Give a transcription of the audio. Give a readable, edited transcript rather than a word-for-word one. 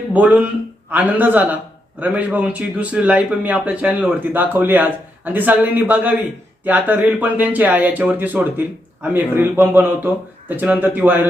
बोलून आनंद झाला. रमेश भाऊंची दुसरी लाईफ मी आपल्या चॅनलवरती दाखवली आज आणि ती सगळ्यांनी बघावी. ती आता रील पण त्यांची आहे, याच्यावरती सोडतील. आम्ही एक रील पण बनवतो, त्याच्यानंतर ती व्हायरल.